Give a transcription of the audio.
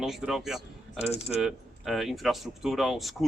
Zdrowia, z infrastrukturą, z